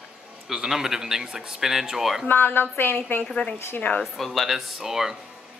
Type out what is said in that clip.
There's a number of different things like spinach or... Mom, don't say anything because I think she knows. Or lettuce or...